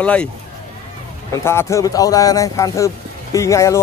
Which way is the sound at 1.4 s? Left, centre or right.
Centre.